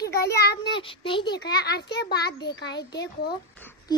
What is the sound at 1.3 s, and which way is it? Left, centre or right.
Speech, left.